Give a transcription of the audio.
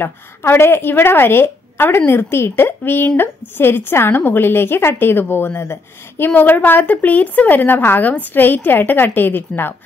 അവിടെ ഇവിടെ വരെ അവിടെ നിർത്തിയിട്ട് വീണ്ടും ചെരിച്ചാണ് മുകളിലേക്ക് കട്ട് ചെയ്ത് പോകുന്നത്. ഈ മുകൾ ഭാഗത്ത് പ്ലീറ്റ്സ് വരുന്ന ഭാഗം സ്ട്രെയിറ്റ് ആയിട്ട് കട്ട് ചെയ്തിട്ടുണ്ടാവും.